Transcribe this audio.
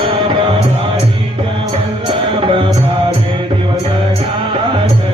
वल्लभ पावे.